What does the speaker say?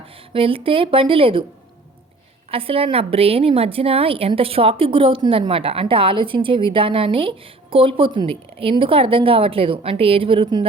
వెళ్తే బండి లేదు. అసలు నా బ్రెయిన్ ఈ మధ్యన ఎంత షాక్కి గురవుతుందనమాట. అంటే ఆలోచించే విధానాన్ని కోల్పోతుంది. ఎందుకో అర్థం కావట్లేదు. అంటే ఏజ్ పెరుగుతుందా?